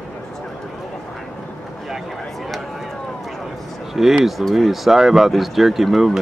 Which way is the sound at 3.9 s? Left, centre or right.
Centre.